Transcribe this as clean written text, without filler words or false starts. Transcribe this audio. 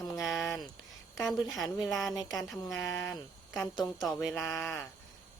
ำงาน การบริหารเวลาในการทำงาน การตรงต่อเวลา